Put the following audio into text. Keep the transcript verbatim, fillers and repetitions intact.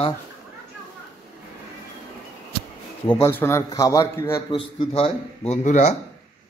গোপাল সোনার খাবার কিভাবে প্রস্তুত হয় বন্ধুরা।